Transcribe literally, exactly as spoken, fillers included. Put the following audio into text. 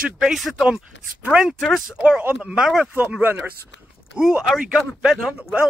Should base it on sprinters or on marathon runners. Who are you gonna bet on? Well,